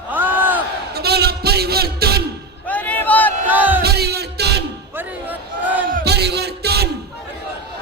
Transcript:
તો બોલો, પરિવર્તન, પરિવર્તન, પરિવર્તન, પરિવર્તન.